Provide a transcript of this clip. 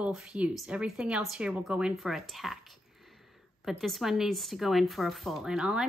Full fuse. Everything else here will go in for a tack, but this one needs to go in for a full. And all I'm